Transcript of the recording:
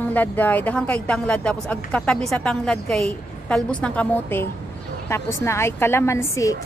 Tanglad day, daghan kay tanglad, tapos ag katabi sa tanglad kay talbos ng kamote. Tapos na ay kalamansi.